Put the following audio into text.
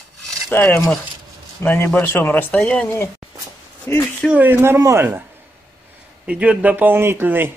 Ставим их на небольшом расстоянии. И все, и нормально. Идет дополнительный.